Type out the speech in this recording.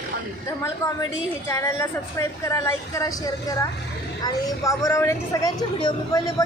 धमाल कॉमेडी हे चॅनलला सबस्क्राईब करा, लाईक करा, शेअर करा. आणि बाबूराव यांचे सगळ्यांचे व्हिडिओ मी पहिले.